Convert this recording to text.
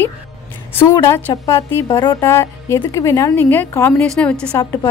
சூடாக சப்பாத்தி, பரோட்டா எதுக்கு வேணாலும் நீங்கள் காம்பினேஷனாக வச்சு சாப்பிட்டு.